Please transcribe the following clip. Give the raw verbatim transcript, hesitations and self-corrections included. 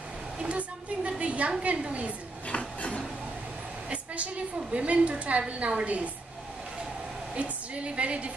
into something that the young can do easily. Especially for women to travel nowadays. It's really very difficult.